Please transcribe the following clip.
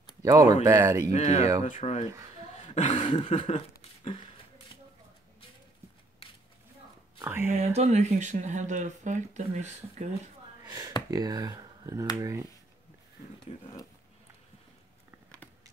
Y'all are bad at Yu-Gi-Oh! Yeah, that's right. Oh, yeah, Thunder King shouldn't have that effect. That makes it good. Yeah, I know, right? Do that.